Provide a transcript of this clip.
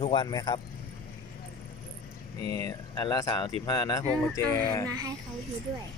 ทุกวันไหมครับ นี่อันละ35นะพวงกุญแจ เอามาให้เขาดูด้วย